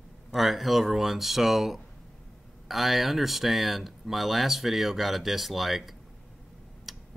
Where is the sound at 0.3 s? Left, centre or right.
Centre.